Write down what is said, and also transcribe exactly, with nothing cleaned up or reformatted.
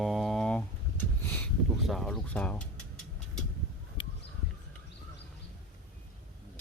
ลูกสาว ลูกสาว